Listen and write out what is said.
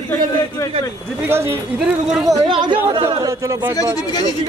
दीपिका जी इधर ही रुको रुको, आगे मत चलो चलो बस। दीपिका जी।